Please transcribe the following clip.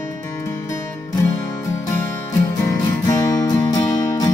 (no speech)